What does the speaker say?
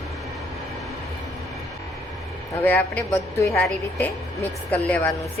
હવે આપણે બધું સારી રીતે મિક્સ કરી લેવાનું છે.